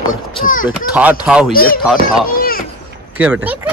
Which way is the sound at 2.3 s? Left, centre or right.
Left.